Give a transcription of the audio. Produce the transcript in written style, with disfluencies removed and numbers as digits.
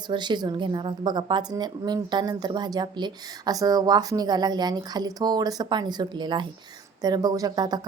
गॅसवर शिजवून घेणार आहोत. बघा, 5 मिनिटानंतर भाजी आपली असं वाफ निघायला लागली आणि खाली थोडंसं पाणी सुटलेलं आहे. तर बघू शकता आता.